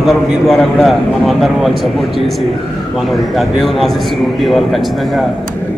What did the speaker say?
అందరం మీ ద్వారా కూడా మనం అందరం వాళ్ళకి సపోర్ట్ చేసి మనం ఆ దేవుని ఆశీస్సులు ఉండి వాళ్ళు ఖచ్చితంగా.